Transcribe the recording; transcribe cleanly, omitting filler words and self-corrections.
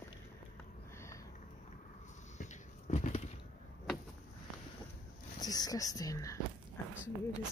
Disgusting. Absolutely disgusting.